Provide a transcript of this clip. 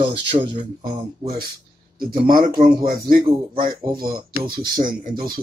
His children with the demonic realm who has legal right over those who sin and those who